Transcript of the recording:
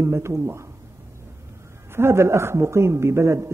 ذمة الله. فهذا الأخ مقيم ببلد.